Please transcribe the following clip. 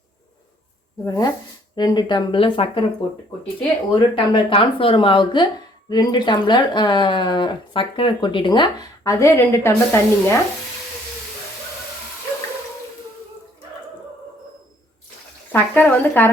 பாருங்க, 2 டம்ளர் சர்க்கரை போட்டு கொட்டிட்டு 1 டம்ளர் கார்ன்ஃப்ளவர் மாவுக்கு 2 டம்ளர் சர்க்கரை கொட்டிடுங்க. அதே 2 டம்ளர் தண்ணிங்க. சர்க்கரை வந்து.